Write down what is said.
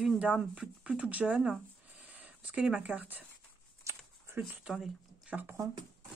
Une dame plus toute jeune. Où est-ce qu'elle est ma carte? Flûte, attendez, je la reprends.